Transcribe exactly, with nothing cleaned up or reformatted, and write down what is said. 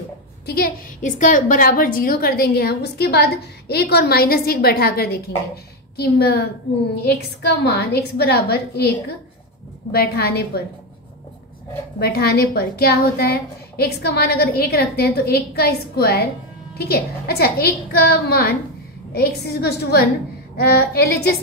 ठीक है, इसका बराबर जीरो कर देंगे हम। उसके बाद एक और माइनस एक बैठा कर देखेंगे कि x का मान x बराबर एक बैठाने पर बैठाने पर क्या होता है। x का मान अगर एक रखते हैं तो एक का स्क्वायर, ठीक है, अच्छा एक का मान x is equal to one L H S.